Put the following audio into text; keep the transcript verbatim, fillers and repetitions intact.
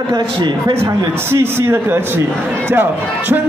歌曲，非常有气息的歌曲，叫《春。